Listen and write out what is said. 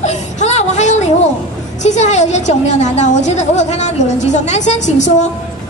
好了，我还有礼物，其实还有一些酒没有拿到，我觉得我有看到有人举手，男生请说。